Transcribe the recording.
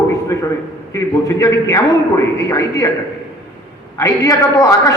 বিশ্লেষণে তিনি বলছেন যে আমি কেমন করে এই আইডিয়াটা তো আকাশ।